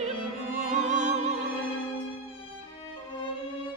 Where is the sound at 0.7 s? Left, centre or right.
Right.